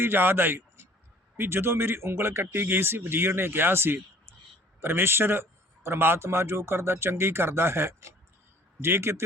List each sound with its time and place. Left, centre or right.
0.0 s speech: right